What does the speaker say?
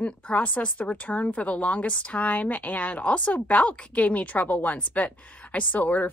Process the return for the longest time, and also Belk gave me trouble once, but I still order